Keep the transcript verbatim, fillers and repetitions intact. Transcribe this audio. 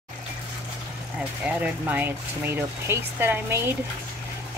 I've added my tomato paste that I made.